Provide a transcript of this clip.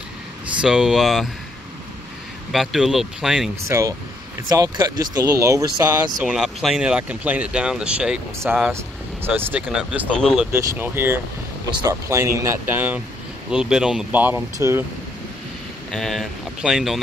So about to do a little planing. So it's all cut just a little oversized, so when I plane it, I can plane it down to shape and size. So it's sticking up just a little additional here. I'm gonna start planing that down a little bit on the bottom too. And I planed on